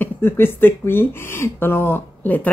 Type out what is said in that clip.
Queste qui sono le tre.